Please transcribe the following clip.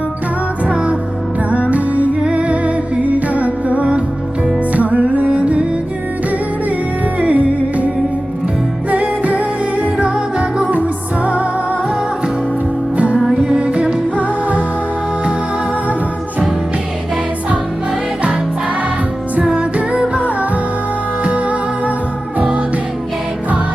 같아. 남의 얘기 같던 설레는 일들이 내게 일어나고 있어. 나에게만 준비된 선물 같아. 자그마한 모든 게.